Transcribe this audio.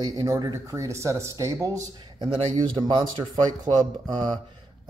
In order to create a set of stables. And then I used a Monster Fight Club.